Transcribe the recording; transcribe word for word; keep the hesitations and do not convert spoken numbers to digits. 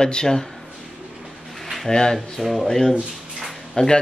Siya. Ayan. So, ayun. Ang